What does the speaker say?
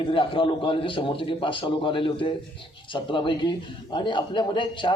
तरी 11 लोक आले होते, समोरचे काही 5-6 लोक आलेले होते 17पैकी आणि आपल्यामध्ये चार.